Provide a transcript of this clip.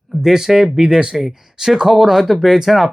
দেশে বিদেশে। সে খবর হয়তো পেয়েছেন।